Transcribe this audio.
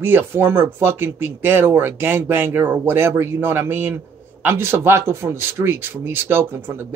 Be a former fucking pintero or a gangbanger or whatever, you know what I mean? I'm just a vato from the streets, from East Oakland, from the